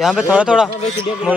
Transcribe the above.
यहाँ पे थोड़ा थोड़ा।